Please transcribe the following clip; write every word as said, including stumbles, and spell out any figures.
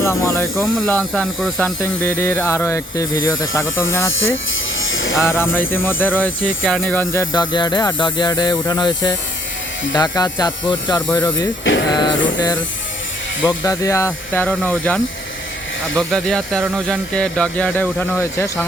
আসসালামু আলাইকুম, launch and cruise হান্টিং বিডির আরও একটি ভিডিওতে স্বাগতম জানাচ্ছি। আর আমরা ইতিমধ্যে রয়েছি কেরানীগঞ্জের ডগইয়ার্ডে। আর ডগইয়ার্ডে উঠানো হয়েছে ঢাকা চাঁদপুর চরভৈরবী রুটের বোগদাদিয়া তেরো নৌযান। বোগদাদিয়া তেরো নৌযানকে ডগইয়ার্ডে উঠানো হয়েছে।